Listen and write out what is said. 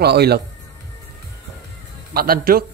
Là uy lực. Bắt đánh trước.